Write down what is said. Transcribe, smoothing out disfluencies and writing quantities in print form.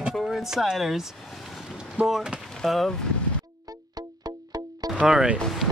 For insiders, more of. All right.